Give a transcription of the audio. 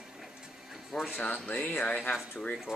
Unfortunately, I have to record.